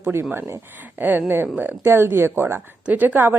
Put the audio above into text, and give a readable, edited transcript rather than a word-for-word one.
পরিমাণে তেল দিয়ে করা। তো এটাকে আবার।